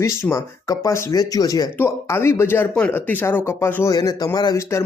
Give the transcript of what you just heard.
20માં કપાસ વેચ્યો છે. તો આવી બજાર પણ અતિ સારો કપાસ હોય અને તમારા વિસ્તારમાં.